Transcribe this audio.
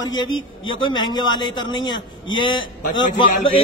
ये भी, ये कोई महंगे वाले इतर नहीं है, ये।